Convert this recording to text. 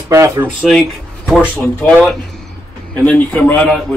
Bathroom sink, porcelain toilet, and then you come right out.